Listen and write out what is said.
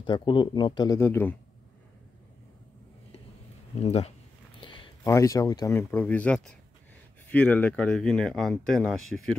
Acolo, noaptea le dă drum. Da. Aici, uite, am improvizat firele care vine, antena și firul.